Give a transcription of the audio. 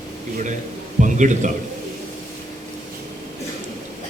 ഇവിടെ പങ്കെടുത്ത.